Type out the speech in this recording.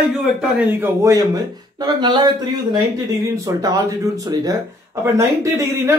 You vector எழுதிக்கோ OM. நமக்கு நல்லாவே தெரியும் இது 90 டிகிரின்னு சொல்லிட்டு ஆல்டிடியூட்னு சொல்லிட்டு. அப்ப 90 டிகிரினா.